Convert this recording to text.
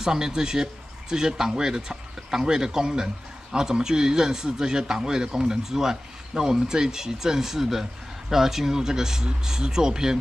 上面这些档位的功能，然后怎么去认识这些档位的功能之外，那我们这一期正式的要进入这个实作篇。